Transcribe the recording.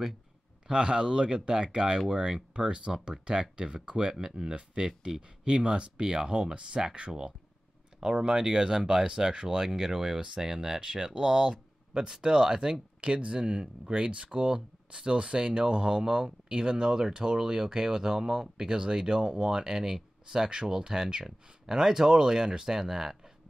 Haha, look at that guy wearing personal protective equipment in the 50. He must be a homosexual. I'll remind you guys I'm bisexual. I can get away with saying that shit. Lol. But still, I think kids in grade school still say no homo, even though they're totally okay with homo, because they don't want any sexual tension. And I totally understand that.